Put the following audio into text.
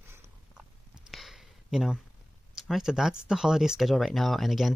You know. Alright, so that's the holiday schedule right now. And again,